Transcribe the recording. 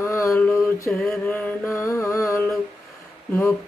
చరణాలు.